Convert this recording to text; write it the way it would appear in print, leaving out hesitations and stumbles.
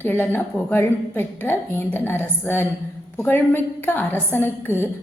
கிளன புகழ் பெற்ற வேந்தன் அரசன். புகழ்மிக்க அரசனுக்கு.